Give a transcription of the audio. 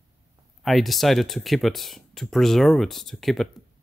I decided to keep it, to preserve it, to keep it.